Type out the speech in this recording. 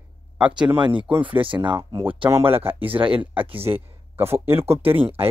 Actuellement, nin ko in filɛ sen na, mɔgɔ caman b'a la ka Israël accuser k'a fɔ hélicoptère in a ye.